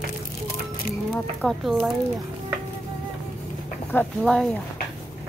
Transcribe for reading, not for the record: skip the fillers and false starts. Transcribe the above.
Mga Cattleya. Cattleya.